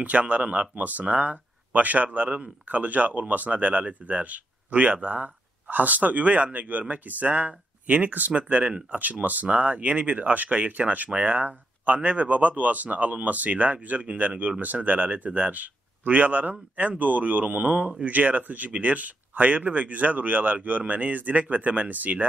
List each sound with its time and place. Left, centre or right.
0.0 s speech: right